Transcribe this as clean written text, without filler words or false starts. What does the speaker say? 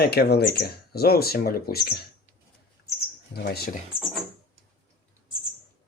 Яке велике, зовсім малюпуське. Давай сюди.